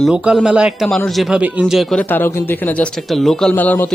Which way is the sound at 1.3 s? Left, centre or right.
Right.